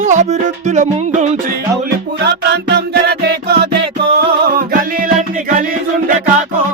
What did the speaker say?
అభివృద్ధిలో ముందుంచి. గౌలిపుర ప్రాంతం జర దేకో దేకో, గలీలన్నీ గలీజుండే కాకో.